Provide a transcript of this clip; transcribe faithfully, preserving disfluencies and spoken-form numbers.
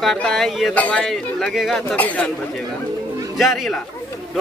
काटता है, ये दवाई लगेगा तभी जान बचेगा, जहरीला।